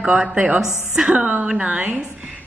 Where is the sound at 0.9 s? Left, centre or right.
Centre.